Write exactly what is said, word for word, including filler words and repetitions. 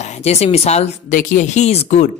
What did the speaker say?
है। जैसे मिसाल देखिए, he is good.